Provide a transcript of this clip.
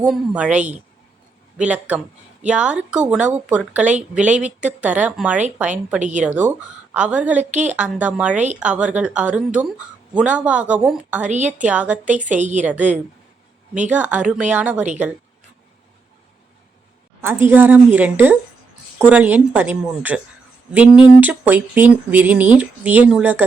மழை. விளக்கம்: யாருக்கு உணவுப் பொருட்களை விளைவித்துத் தர மழை பயன்படுகிறதோ அவர்களுக்கே அந்த மழை அவர்கள் அருந்தும் உணவாகவும் அரிய தியாகத்தைச் செய்கிறது. மிக அருமையான வரிகள். அதிகாரம் 2, குறள் எண் 13. விண்ணின்று பொய்ப்பின் விரிநீர் வியனுலகத்.